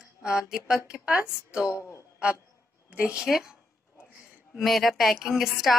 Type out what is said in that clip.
दीपक के पास। तो अब देखिए मेरा पैकिंग स्टार्ट।